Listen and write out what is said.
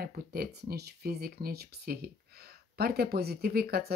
Puteți, nici fizic, nici psihic. Partea pozitivă e că ați